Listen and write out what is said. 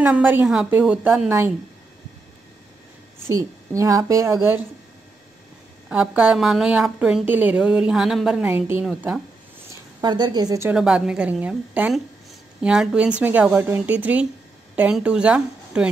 Number यहाँ पे होता 9, सी यहाँ पे अगर आपका मान लो यहाँ आप 20 ले रहे हो और यहाँ नंबर 19 होता, फर्दर कैसे चलो बाद में करेंगे हम। 10, यहाँ ट्विंस में क्या होगा 23, 10 2 ज़ा 20।